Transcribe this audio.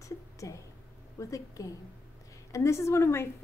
Today with a game. And this is one of my